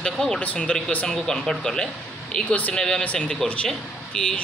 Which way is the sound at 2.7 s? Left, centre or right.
Centre.